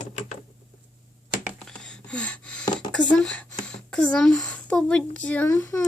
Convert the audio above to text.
Kızım, kızım, babacığım.